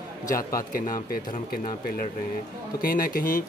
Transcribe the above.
जात पात के नाम पे, धर्म के नाम पे लड़ रहे हैं। तो कहीं ना कहीं।